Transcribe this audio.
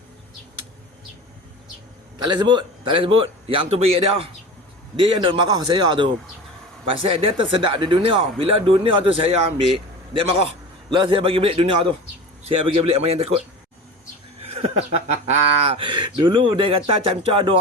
Tak boleh sebut, tak boleh sebut. Yang tu bagi dia. Dia yang duk marah saya tu. Pasal dia tersedap di dunia. Bila dunia tu saya ambil, dia marah. Lah saya bagi balik dunia tu. Saya bagi balik, abang yang takut. Dulu dia kata camca dua.